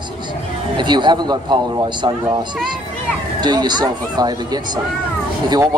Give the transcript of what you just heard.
If you haven't got polarised sunglasses, do yourself a favour, get some. If you want